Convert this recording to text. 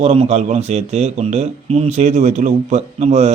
கால் பழம் சேர்த்து கொண்டு முன் செய்து வைத்துள்ள உப்பை நம்ம.